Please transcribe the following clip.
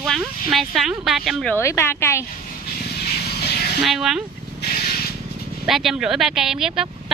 Quắn, mai xoắn 350 3 cây. Mai quắn 350 3 cây, em ghép gốc.